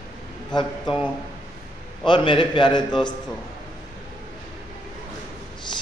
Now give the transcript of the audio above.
भक्तों और मेरे प्यारे दोस्तों।